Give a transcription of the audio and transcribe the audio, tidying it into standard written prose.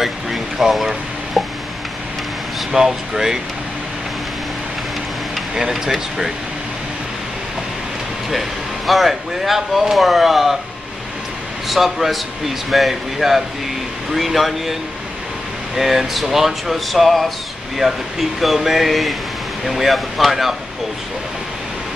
Bright green color. Smells great. And it tastes great. Okay. All right, we have all our sub recipes made. We have the green onion and cilantro sauce. We have the pico made, and we have the pineapple coleslaw.